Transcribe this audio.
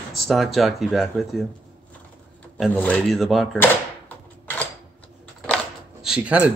Stock Jockey back with you. And the lady of the bunker. She kind of